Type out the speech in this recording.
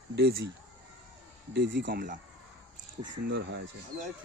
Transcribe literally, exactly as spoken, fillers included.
Daisy, daisy কমলা খুব সুন্দর হয়েছে।